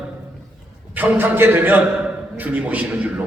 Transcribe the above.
평탄케 되면 주님 오시는 줄로.